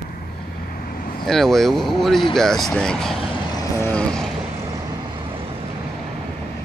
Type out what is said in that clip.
Anyway, what do you guys think?